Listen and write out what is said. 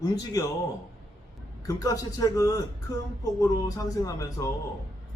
움직여. 금값이 최근 큰 폭으로 상승하면서